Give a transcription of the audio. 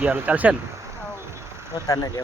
ચાલશે ને? વધારે નહીં.